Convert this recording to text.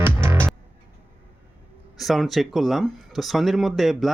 Sound check করলাম। তো সনির মধ্যে ব্ল্যাক।